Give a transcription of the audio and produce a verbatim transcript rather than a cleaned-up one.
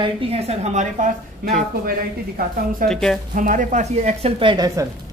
Variety है sir हमारे पास, मैं आपको वैरायटी दिखाता हूँ सर। ठीक है। हमारे पास ये एक्सेल पैड है सर।